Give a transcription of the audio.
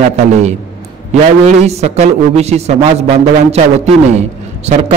आले. यावेळी सकल ओबीसी समाज बांधवांच्या वतीने सरकार.